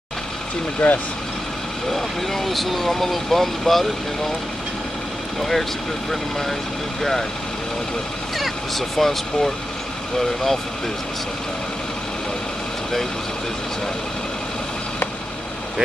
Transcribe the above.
Team address. Well, you know, I'm a little bummed about it, you know. Eric's a good friend of mine. He's a good guy, you know, but it's a fun sport, but an awful business sometimes. You know, today was a business item.